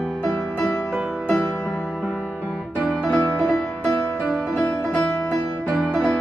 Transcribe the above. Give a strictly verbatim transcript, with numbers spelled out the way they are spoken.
(no speech)